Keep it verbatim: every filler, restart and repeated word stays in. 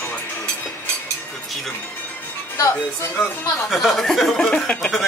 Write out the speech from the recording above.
그, 그 기름. 나 그, 그맛 안 나.